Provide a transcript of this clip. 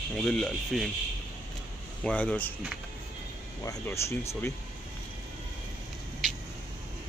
موديل 2021، 21 sorry.